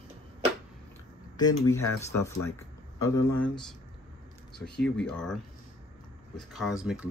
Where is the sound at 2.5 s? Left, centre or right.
Centre.